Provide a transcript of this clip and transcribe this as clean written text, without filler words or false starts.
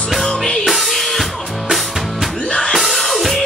Slow me down like a